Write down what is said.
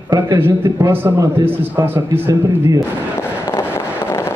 Para que a gente possa manter esse espaço aqui sempre em dia.